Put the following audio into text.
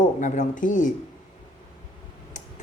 กนะพี่น้องที่